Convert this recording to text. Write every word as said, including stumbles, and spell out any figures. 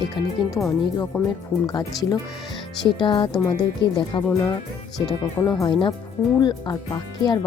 এখানে কিন্তু অনেক রকমের ফুল গাছ ছিল, সেটা তোমাদেরকে দেখাবো না, সেটা কখনো হয় না। ফুল আর পাখি আর।